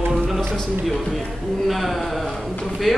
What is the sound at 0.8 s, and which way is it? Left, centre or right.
A man's voice, centre.